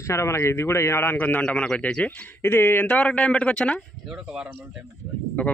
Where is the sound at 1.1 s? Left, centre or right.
Left.